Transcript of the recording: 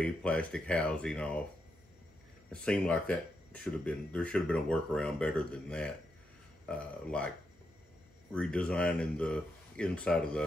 Plastic housing off. It seemed like that should have been, there should have been a workaround better than that. Like redesigning the inside of the